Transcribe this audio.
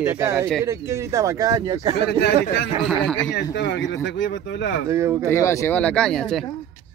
Acá, che. ¿Qué gritaba? Caña, caña. Yo le estaba gritando porque la caña estaba, que la sacudía para todos lados. Te iba a llevar la caña, che.